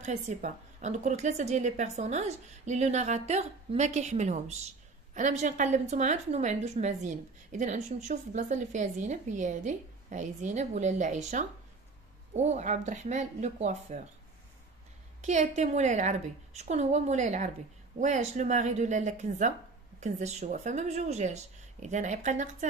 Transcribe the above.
N'apprécie pas. غنذكروا ثلاثة ديال les personnages اللي le narrateur ما كيحملهمش. أنا ماشي نقلب، نتوما عارفين انه ما عندوش مع زينب. إذا غنمشيو نشوف البلاصة اللي فيها زينب، هي هذه، هاي زينب ولا لا عيشه وعبد الرحمن le coiffeur. Qui était مولاي العربي؟ شكون هو مولاي العربي؟ واش le mari de لاله كنزه؟ كنزه الشوافه ما مجوجاش. إذا غيبقى لنا.